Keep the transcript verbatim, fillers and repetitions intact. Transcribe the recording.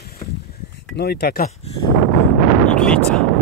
No i taka iglica.